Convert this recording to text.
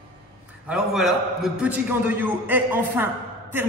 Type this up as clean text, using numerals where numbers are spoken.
Alors voilà, notre petit Gandouillot est enfin terminé.